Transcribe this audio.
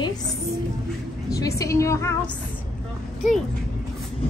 Should we sit in your house? Please.